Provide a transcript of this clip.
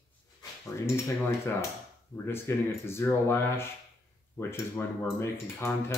or anything like that. We're just getting it to zero lash, which is when we're making contact.